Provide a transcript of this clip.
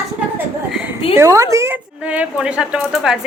ও দিয়েছে। 6:45 মতো বাজে।